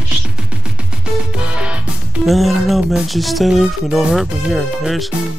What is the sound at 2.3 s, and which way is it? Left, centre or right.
Speech, centre.